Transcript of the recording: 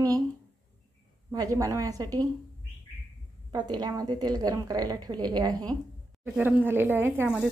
मी भाजी बनवण्यासाठी पातेल्यामध्ये तेल गरम करायला ठेवलेले आहे. गरम झालेलं आहे, त्यामध्ये.